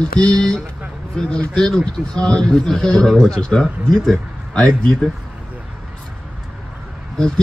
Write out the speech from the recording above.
דלתי ודלתנו פתוחה Майбутнє לפניכם. пророчиш, так? Діти? А як діти? דלתי.